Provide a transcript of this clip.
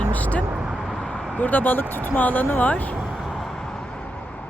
Gelmiştim. Burada balık tutma alanı var.